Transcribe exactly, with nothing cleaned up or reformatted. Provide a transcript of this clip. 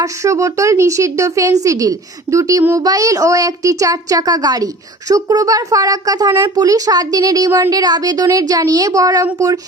পাঁচশো বোতল নিষিদ্ধ ফেন্সিডিল, দুটি মোবাইল ও একটি চার চাকা গাড়ি। শুক্রবার ফারাক্কা থানার পুলিশ সাত দিনের রিমান্ডের আবেদনের জানিয়ে বহরমপুর।